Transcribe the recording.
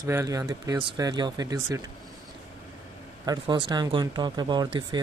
Value and the place value of a digit. At first I am going to talk about the face.